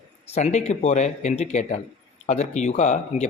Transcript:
சண்டைக்கு போற என்று கேட்டாள். அதற்கு யுகா, இங்கே.